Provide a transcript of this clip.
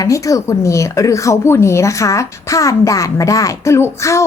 ให้เธอคนนี้หรือเขาผู้นี้นะคะ ผ่านด่านมาได้ทะลุเข้า